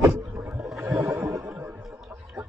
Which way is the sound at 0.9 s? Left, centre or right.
Right.